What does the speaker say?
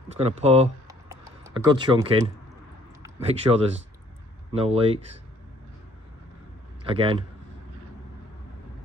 I'm just going to pour a good chunk in, make sure there's no leaks. Again.